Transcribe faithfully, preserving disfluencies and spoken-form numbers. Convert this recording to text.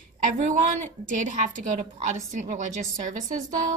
Everyone did have to go to Protestant religious services, though.